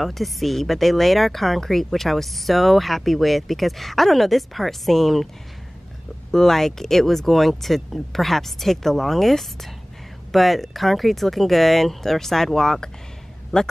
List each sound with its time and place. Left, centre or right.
0.0 s speech: centre
6.3 s speech: centre
13.5 s speech: left